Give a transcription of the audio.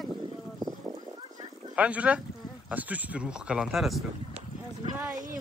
پنج جوره؟ از تو چطور؟ او خو کلانتر است. از ما این.